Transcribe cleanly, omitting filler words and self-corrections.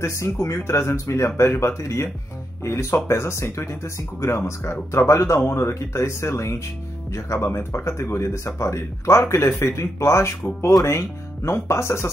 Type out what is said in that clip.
Ter 5.300 mAh de bateria, ele só pesa 185 gramas, cara. O trabalho da Honor aqui tá excelente de acabamento para a categoria desse aparelho. Claro que ele é feito em plástico, porém não passa essa